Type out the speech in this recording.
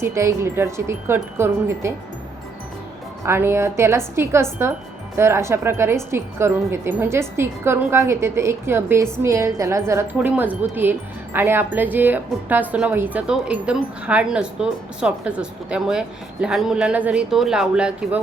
Seat आहे ग्लिटरची, ती cut करून घेते आणि त्याला स्टिक असतं, तर अशा प्रकारे स्टिक करून घेते. म्हणजे स्टिक करून का घेते, ते एक बेस मिळेल त्याला, जरा थोडी मजबूती येईल आणि आपलं जे पुठ्ठा असतो ना वहीचा, तो एकदम हार्ड नसतो, सॉफ्टच असतो. त्यामुळे लहान मुलांना जरी तो लावला किंवा.